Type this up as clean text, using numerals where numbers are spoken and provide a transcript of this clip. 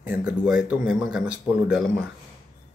Yang kedua itu memang karena spool udah lemah.